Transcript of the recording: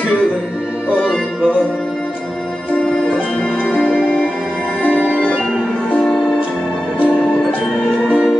Killing over.